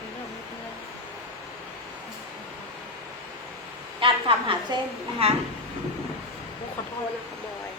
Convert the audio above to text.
การคลำหาเส้นนะคะ ขอโทษนะคะบอย